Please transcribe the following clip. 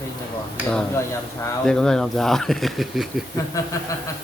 เพลงไปก่อนเรียกน้ำย่อยยามเช้า เรียกกันด้วยน้ำเช้า